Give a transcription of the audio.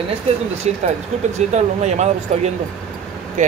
En este es donde sienta, disculpen si entra una llamada, pues está viendo. Que